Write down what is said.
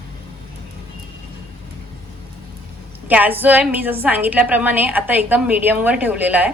Gas जो आहे मी जसं सांगितल्याप्रमाणे आता एकदम मीडियमवर ठेवलेला आहे.